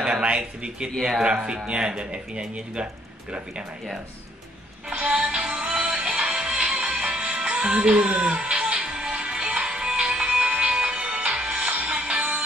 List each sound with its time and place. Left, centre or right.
0.0 s speech: right
4.8 s speech: right
5.3 s music: right